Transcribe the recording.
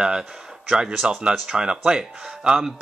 drive yourself nuts trying to play it.